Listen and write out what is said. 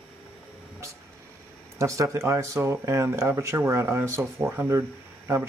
I've stepped the ISO and the aperture. We're at ISO 400, aperture.